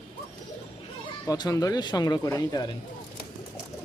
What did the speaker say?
পছন্দ হলে সংগ্রহ করে নিতে পারেন।